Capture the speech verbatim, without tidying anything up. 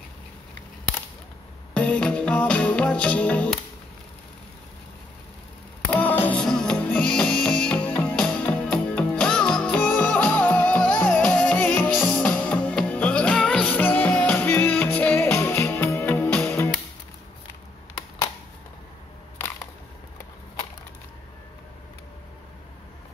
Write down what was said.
I'll be watching. On to me. I'm a poor heart aches with every step you take.